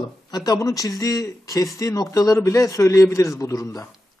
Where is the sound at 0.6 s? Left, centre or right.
Left.